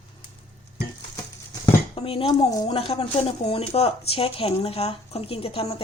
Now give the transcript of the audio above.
ก็มีเนื้อหมูนะคะเพื่อนๆเนื้อหมูนี่ก็แช่แข็งนะคะ ความจริงจะทำตั้งแต่